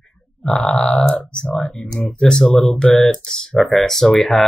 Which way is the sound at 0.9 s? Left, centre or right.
Left.